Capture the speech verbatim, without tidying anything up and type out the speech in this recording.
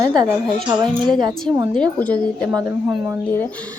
দাদা ভাই সবাই মিলে যাচ্ছি মন্দিরে পুজো দিতে, মদনমোহন মন্দিরে।